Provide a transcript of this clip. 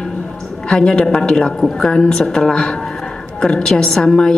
Hanya dapat dilakukan setelah kerjasama.